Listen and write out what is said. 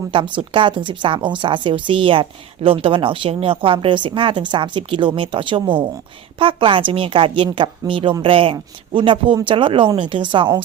มิต่ำสุด 9-13 องศาเซลเซียส ลมตะวันออกเฉียงเหนือความเร็ว 15-30 กิโลเมตรต่อชั่วโมง ภาคกลางจะมีอากาศเย็นกับมีลมแรง อุณหภูมิจะลดลง 1-2 อง